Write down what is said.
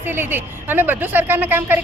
લીધી. અમે બધું સરકારના કામ કરી.